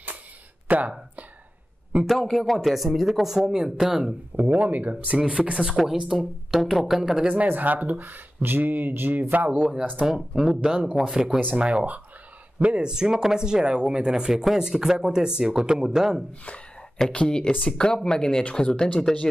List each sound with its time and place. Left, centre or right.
0.7 s a sound: right
2.0 s speech: centre
4.4 s speech: right
5.1 s speech: centre
6.1 s speech: centre
7.0 s speech: centre
7.4 s speech: right
9.5 s speech: right
10.0 s speech: centre
10.6 s speech: right
17.0 s speech: centre